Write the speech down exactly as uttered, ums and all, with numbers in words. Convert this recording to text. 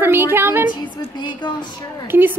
For me, Calvin? Cheese with bagel, sure. Can you